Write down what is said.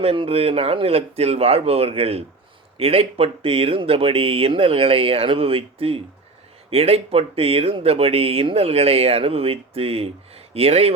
என்று நானிலத்தில் வாழ்பவர்கள் இடைப்பட்டு இருந்தபடி இன்னல்களை அனுபவித்து, இடைப்பட்டு இருந்தபடி இன்னல்களை அனுபவித்து இறை.